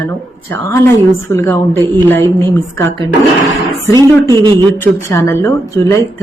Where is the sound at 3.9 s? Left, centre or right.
Centre.